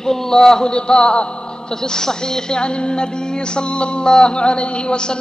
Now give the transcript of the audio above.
الله لقاءه. ففي الصحيح عن النبي صلى الله عليه وسلم.